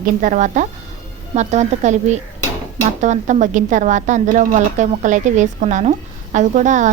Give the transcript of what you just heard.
మగ్గిన తర్వాత మొత్తం అంతా కలిపి మొత్తం అంతా మగ్గిన తర్వాత అందులో ములక్కాయ ముక్కలు అయితే వేసుకున్నాను. అవి కూడా.